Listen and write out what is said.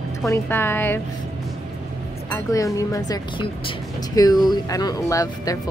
25. These aglaonemas are cute too. I don't love their